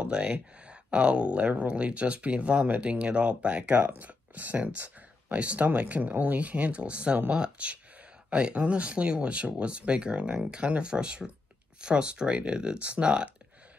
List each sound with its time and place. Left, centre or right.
0.0 s speech: right